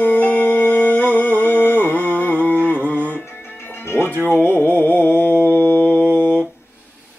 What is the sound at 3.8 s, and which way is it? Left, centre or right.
Music, left.